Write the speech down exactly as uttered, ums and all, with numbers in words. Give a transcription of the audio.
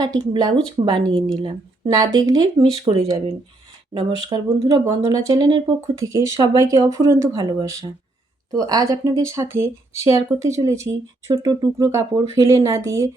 Cutting blouse বানিয়ে নিলাম, না দেখলে মিস করে যাবেন। নমস্কার বন্ধুরা, বন্দনা চ্যানেলের পক্ষ থেকে সবাইকে অফুরন্ত ভালোবাসা। তো আজ আপনাদের সাথে শেয়ার করতে চলেছি ছোট্ট টুকরো কাপড় ফেলে না দিয়ে।